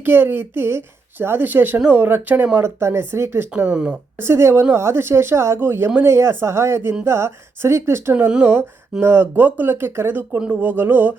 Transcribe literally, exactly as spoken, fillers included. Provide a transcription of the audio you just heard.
ರೀತಿ ಆದಿಶೇಷನು ರಕ್ಷಣೆ ಮಾಡುತ್ತಾನೆ ಶ್ರೀಕೃಷ್ಣನನ್ನು. ವಸುದೇವನು ಆದಿಶೇಷ ಹಾಗೂ ಯಮುನೆಯ ಸಹಾಯದಿಂದ ಶ್ರೀಕೃಷ್ಣನನ್ನು ಗೋಕುಲಕ್ಕೆ ಕರೆದುಕೊಂಡು ಹೋಗಲು.